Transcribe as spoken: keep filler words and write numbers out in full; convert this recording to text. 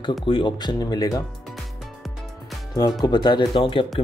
का कोई ऑप्शन नहीं मिलेगा। तो मैं आपको बता देता हूँ कि आपके।